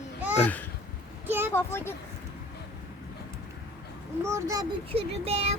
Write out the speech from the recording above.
Pofuduk. Burada bir çürüme.